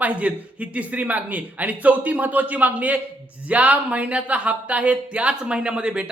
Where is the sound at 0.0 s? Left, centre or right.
Right.